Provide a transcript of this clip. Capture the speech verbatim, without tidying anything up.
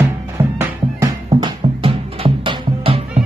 (no speech)